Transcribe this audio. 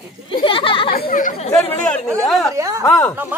சரி விளையாடு நீங்க.